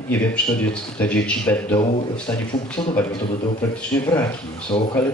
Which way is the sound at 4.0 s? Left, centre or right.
Centre.